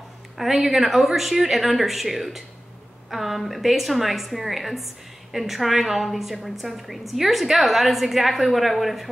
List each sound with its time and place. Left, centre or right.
0.4 s a woman's voice: centre